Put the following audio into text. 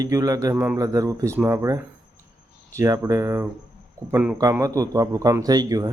ગયું લાગે મામલતદાર ઓફિસમાં આપણે જે આપણે કૂપનનું કામ હતું તો આપણું કામ થઈ ગયું છે.